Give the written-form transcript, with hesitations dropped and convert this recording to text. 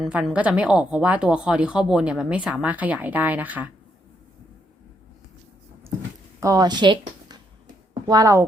ฟันมันก็จะไม่ออกเพราะว่าตัว cortical bone เนี่ยมันไม่สามารถขยายได้นะคะ ก็เช็ค ว่าเรา